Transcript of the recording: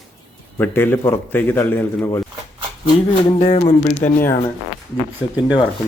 വെട്ടുകല്ല് പുറത്തേക്ക് തള്ളി നിൽക്കുന്ന പോലെ. ഈ വീടിന്റെ മുൻപിൽ തന്നെയാണ് ജിപ്സത്തിന്റെ വർക്ക്.